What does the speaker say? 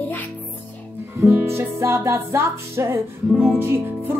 Rację. Przesada zawsze budzi.